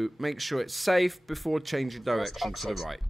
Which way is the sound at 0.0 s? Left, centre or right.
Centre.